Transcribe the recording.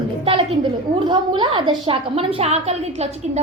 తలకిందులు, ఊర్ధ్వమూల అధశాఖ. మనం శాఖలు ఇట్లా వచ్చి కింద.